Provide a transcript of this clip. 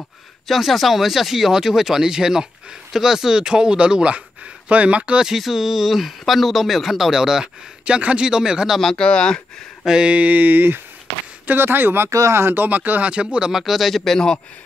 这样下山我们下去哦就会转一圈哦，这个是错误的路了。所以 marker 其实半路都没有看到了的，这样看去都没有看到 marker 啊。哎，这个它有 marker 哈，很多 marker 哈，全部的 marker 在这边哈。